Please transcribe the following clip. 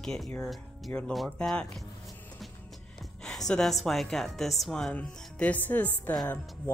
Get your lower back. So that's why I got this one. This is the